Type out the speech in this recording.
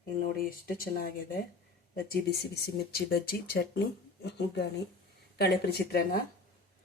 ಇಲ್ಲಿ ನೋಡಿ ಎಷ್ಟು ಚೆನ್ನಾಗಿದೆ ಬಜ್ಜಿ, ಬಿಸಿ ಬಿಸಿ ಮಿರ್ಚಿ ಬಜ್ಜಿ, ಚಟ್ನಿ, ಒಗ್ಗರಣೆ, ಕಡಲೆಪುರಿ ಚಿತ್ರಾನ್ನ.